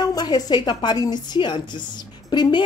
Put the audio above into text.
É uma receita para iniciantes. Primeiro,